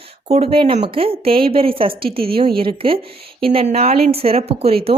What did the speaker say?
கூடவே நமக்கு தேய்பிறை சஷ்டி திதியும் இருக்குது. இந்த நாளின் சிறப்பு குறித்தும்